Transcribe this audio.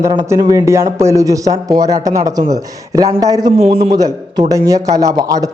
നിയന്ത്രണത്തിനു വേണ്ടിയാണ് ബലൂചിസ്ഥാൻ പോരാട്ടം നടത്തുന്നത്. 2003 മുതൽ തുടങ്ങിയ കലാപം.